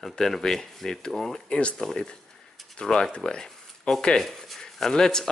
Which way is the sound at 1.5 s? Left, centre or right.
Left.